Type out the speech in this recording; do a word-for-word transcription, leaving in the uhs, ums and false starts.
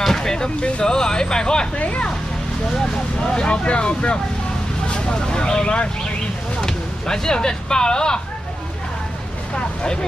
白都冰得啊，一百块。后壁后壁，来，来这两只一百了啊。来。